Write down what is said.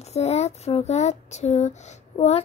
Dad forgot to watch.